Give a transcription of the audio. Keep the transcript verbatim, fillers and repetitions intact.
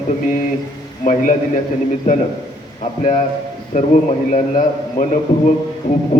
मी महिला दिनाच्या निमित्तानं आपल्या सर्व महिलांना मनपूर्वक खूप खूप.